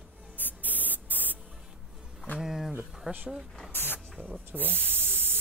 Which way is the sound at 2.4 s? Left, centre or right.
Centre.